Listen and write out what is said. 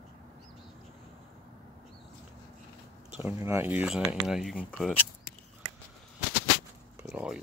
So when you're not using it, you can put all your